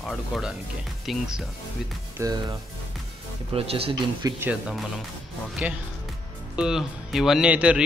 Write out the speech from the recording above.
ఆడుకోవడానికి things with. ఇప్పుడు వచ్చేసి దీన్ని ఫిట్ చేద్దాం మనం. ఓకే, ఇవన్నీ అయితే.